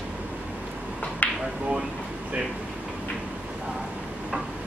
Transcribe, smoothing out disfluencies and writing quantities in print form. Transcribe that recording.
ไอโฟน10